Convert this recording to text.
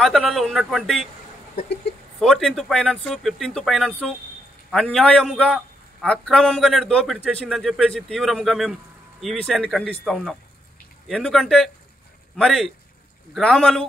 ఖాతాలలో ఉన్నటువంటి 14th finance, 15th finance అన్యాయముగా అక్రమంగా నేడు దోపిడీ చేసిందని చెప్పేసి తీవ్రంగా మేము ఈ విషయాన్ని ఖండిస్తూ ఉన్నాం. ఎందుకంటే మరి గ్రామాలు.